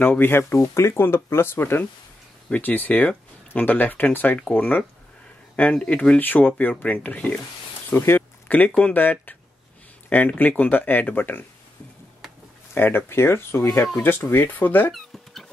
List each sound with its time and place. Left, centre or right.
0.0 s speech: left
4.4 s speech: left
7.9 s speech: left
8.5 s speech: left
12.7 s speech: left
14.0 s speech: left
14.9 s a sound: centre